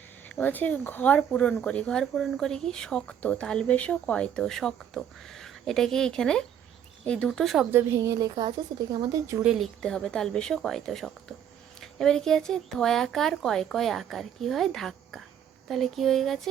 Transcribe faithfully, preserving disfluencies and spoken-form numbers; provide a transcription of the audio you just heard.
বলছে ঘর পূরণ করি, ঘর পূরণ করি কি শক্ত, তালবেশ কয়তো শক্ত। এটাকে এখানে এই দুটো শব্দ ভেঙে লেখা আছে, সেটাকে আমাদের জুড়ে লিখতে হবে, তালবেশ কয়তো শক্ত। এবারে কি আছে? ধয়াকার কয় কয় আকার, কি হয়? ধাক্কা। তাহলে কি হয়ে গেছে?